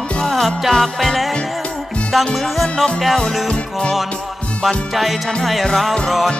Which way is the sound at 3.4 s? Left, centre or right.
Centre.